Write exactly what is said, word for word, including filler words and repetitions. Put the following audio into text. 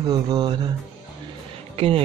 Vừa vừa thôi. Cái này.